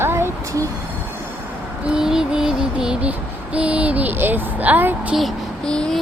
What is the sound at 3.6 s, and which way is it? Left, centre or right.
Speech, centre.